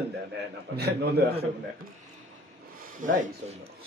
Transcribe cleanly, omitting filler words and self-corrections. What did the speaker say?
んだよね、なんかね、飲んでなくてもね。ない？そういうの。